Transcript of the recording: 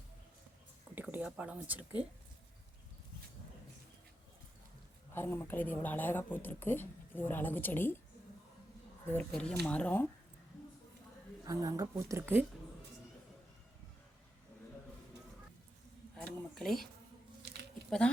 குட்டி குட்டியாக பழம் வச்சுருக்கு. பாருங்கள் மக்கள், இது எவ்வளோ அழகாக பூத்துருக்கு. இது ஒரு அழகு செடி. இது ஒரு பெரிய மரம், அங்கங்கே பூத்துருக்கு. பாருங்கள் மக்களே, இப்போ தான்.